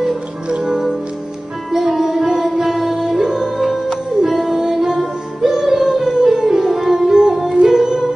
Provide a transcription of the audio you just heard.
La la la la la la la la la la.